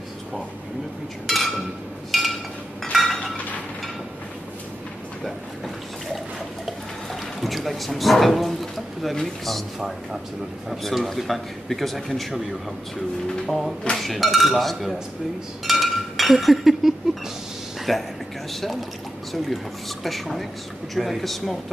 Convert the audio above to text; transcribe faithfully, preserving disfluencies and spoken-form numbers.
Sparkling. Let me check which one it is. There. Would you like some still on the top of the mix? I'm fine, absolutely. Thank you very much. Absolutely Fine. Because I can show you how to Oh, to shape the I'd like, still. Yes, please. There we go, sir. So you have special mix. Would you Very like a small